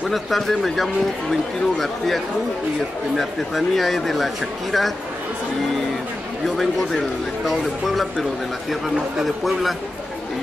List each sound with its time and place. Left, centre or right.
0.1 s a man's voice: centre
6.4 s a man's voice: centre